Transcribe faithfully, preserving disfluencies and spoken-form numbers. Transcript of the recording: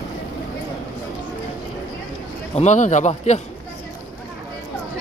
엄마 손 잡아. 뛰어.